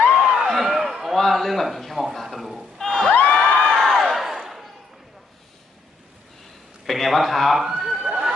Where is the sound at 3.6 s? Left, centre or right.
Centre.